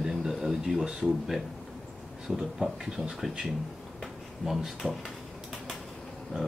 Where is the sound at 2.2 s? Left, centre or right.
Centre.